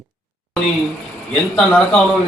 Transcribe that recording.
ఎంత నరకం.